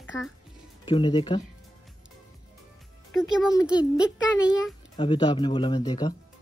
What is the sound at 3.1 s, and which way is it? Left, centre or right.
A child's voice, centre.